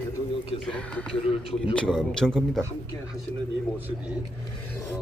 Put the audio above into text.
대통령께서 국회를 김치가 엄청 큽니다. 함께 하시는 이 모습이.